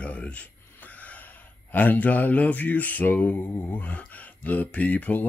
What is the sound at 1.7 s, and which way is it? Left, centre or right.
Mantra, left.